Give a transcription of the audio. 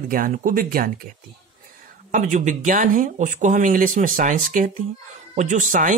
ज्ञान को विज्ञान कहते हैं। अब जो विज्ञान है उसको हम इंग्लिश में साइंस कहते हैं, और जो साइंस।